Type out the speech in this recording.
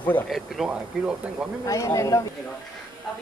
Fuera. No, aquí lo tengo. A mí me Ahí en el lobby.